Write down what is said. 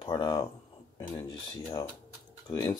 Part out and then just see how, because the